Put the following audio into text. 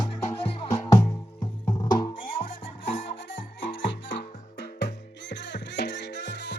एवढं तर कळलं का नाही श्रीकृष्ण? इकडे श्रीकृष्णाला.